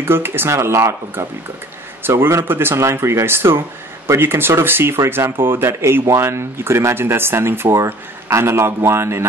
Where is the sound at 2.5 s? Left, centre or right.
Right.